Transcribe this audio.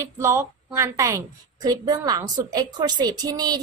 Vlog งานแต่ง คลิปเบื้องหลังสุด Exclusive ที่นี่